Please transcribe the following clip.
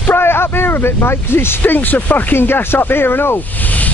Spray it up here a bit, mate, because it stinks of fucking gas up here and all.